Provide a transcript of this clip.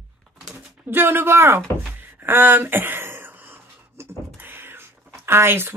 Joe Navarro. I